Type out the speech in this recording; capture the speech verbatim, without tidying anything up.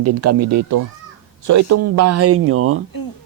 Din kami dito. So itong bahay nyo,